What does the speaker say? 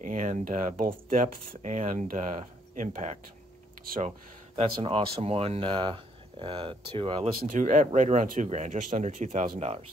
and both depth and impact. So that's an awesome one to listen to at right around 2 grand, just under $2,000.